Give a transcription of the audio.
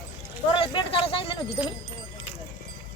पोराला पेंट करायला सांगितलं नव्हती तुम्ही?